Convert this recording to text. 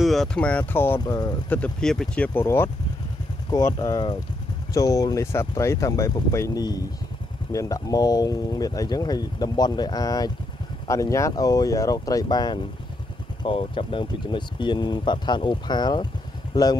អាត្មាថតទិដ្ឋភាពប្រជាពលរដ្ឋគាត់ចូលនេសាទត្រីតាមបែបប្រពៃណី មានដាក់មងមានអីចឹង ហើយតំបន់ដែលអាចអនុញ្ញាតឲ្យរកត្រីបាន ក៏ចាប់ដើមពីចំណុចស្ពានបរិស្ថានអូផាលឡើង។